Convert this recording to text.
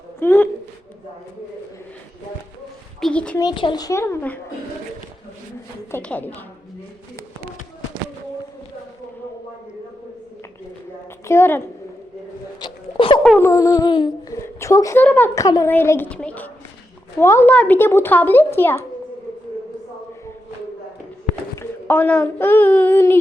Bir gitmeye çalışıyorum da. Tek elle. Tutuyorum. Amanın. Çok zor bak kamerayla gitmek. Vallahi bir de bu tablet ya. Anam.